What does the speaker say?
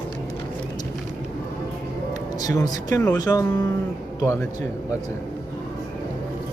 지금 스킨 로션도 안 했지? 맞지?